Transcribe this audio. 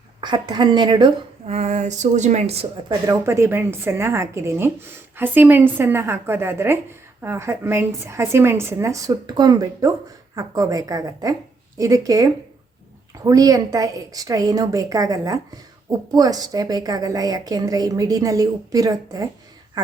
10-12 ಸೂಜಿ ಮೆಣಸು ಅಥವಾ ದ್ರೌಪದಿ ಮೆಣಸನ್ನು ಹಾಕಿದ್ದೀನಿ. ಹಸಿ ಮೆಣಸನ್ನು ಹಾಕೋದಾದರೆ ಹಸಿ ಮೆಣಸನ್ನು ಸುಟ್ಕೊಂಡ್ಬಿಟ್ಟು ಹಾಕ್ಕೋಬೇಕಾಗತ್ತೆ. ಇದಕ್ಕೆ ಹುಳಿ ಅಂತ ಎಕ್ಸ್ಟ್ರಾ ಏನೂ ಬೇಕಾಗಲ್ಲ, ಉಪ್ಪು ಅಷ್ಟೇ ಬೇಕಾಗಲ್ಲ, ಯಾಕೆಂದರೆ ಈ ಮಿಡಿನಲ್ಲಿ ಉಪ್ಪಿರುತ್ತೆ.